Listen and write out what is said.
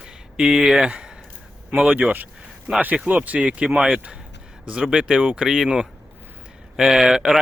І молодь. Наші хлопці, які мають зробити Україну.